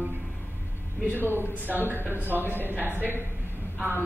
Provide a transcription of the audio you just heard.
Musical stunk, but the song is fantastic.